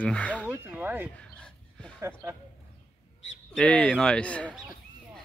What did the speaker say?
É o último, vai. Ei, nós.